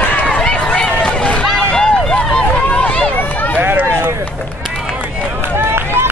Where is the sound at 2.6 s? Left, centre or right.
Left.